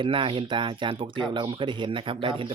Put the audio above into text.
ห็นหน้าเห็นตาอาจารย์ปกติเราไม่ค่อยได้เห็นนะครับ ได้เห็นแต่